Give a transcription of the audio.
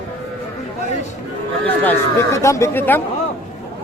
21-22। বিক্রির দাম, বিক্রির দাম?